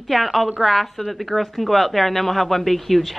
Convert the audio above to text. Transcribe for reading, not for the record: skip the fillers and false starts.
Down all the grass so that the girls can go out there, and then we'll have one big huge